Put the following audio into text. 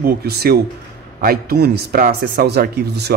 O seu iTunes para acessar os arquivos do seu